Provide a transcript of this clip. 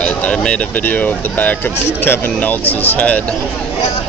I made a video of the back of Kevin Neltz's head.